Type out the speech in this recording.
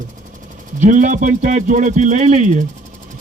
જિલ્લા પંચાયત જોડેથી લઈ લઈએ.